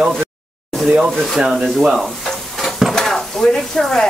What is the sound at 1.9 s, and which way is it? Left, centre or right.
Stir, centre.